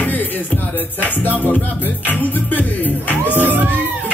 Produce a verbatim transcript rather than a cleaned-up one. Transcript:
Here is not a test, I'm a rapping to the beat. It's just me.